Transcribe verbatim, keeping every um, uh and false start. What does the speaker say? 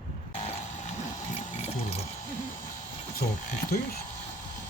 Kurwa. Co, pusto już?